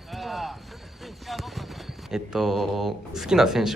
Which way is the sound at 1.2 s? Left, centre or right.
Centre.